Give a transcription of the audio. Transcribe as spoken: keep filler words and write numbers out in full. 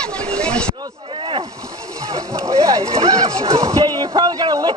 Oh yeah, Okay, you probably gotta lick.